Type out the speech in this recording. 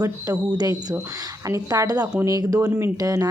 घट्ट होऊ द्यायचं आणि ताट झाकून 1-2 मिनटं ना.